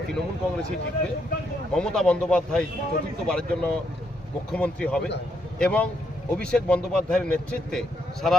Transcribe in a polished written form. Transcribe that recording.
তৃণমূল কংগ্রেসই জিতবে, মমতা বন্দ্যোপাধ্যায় চতুর্থবারের জন্য মুখ্যমন্ত্রী হবে এবং অভিষেক বন্দ্যোপাধ্যায়ের নেতৃত্বে সারা।